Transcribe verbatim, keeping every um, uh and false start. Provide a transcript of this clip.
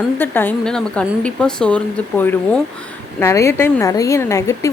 அந்த டைமில் நம்ம கண்டிப்பாக சோர்ந்து போயிடுவோம். நிறைய டைம் நிறைய நெகட்டிவ்.